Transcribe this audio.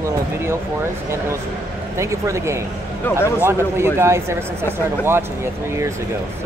Little video for us, and it was. Thank you for the game. I've been No, that was a real wanting to play you pleasure. guys ever since I started watching you 3 years ago.